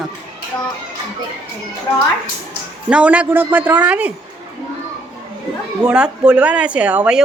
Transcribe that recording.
3. 9ના ગુણકમાં 3 આવે? ગુણક બોલવાના છે, અવયવ.